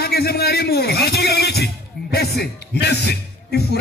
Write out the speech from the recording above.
Ageze mwarimu. Aratubwira ngo iki? Mbese Mbese. Ifura.